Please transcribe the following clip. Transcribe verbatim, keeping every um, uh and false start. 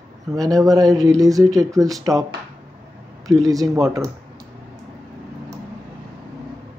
Whenever I release it, it will stop releasing water.